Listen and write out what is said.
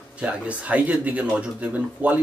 যে আগে সাইজের দিকে নজর দেবেন, কোয়ালিটি।